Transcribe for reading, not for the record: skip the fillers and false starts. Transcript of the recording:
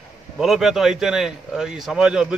బలోపేతం అయితేనే ఈ సమాజం అభివృద్ధి.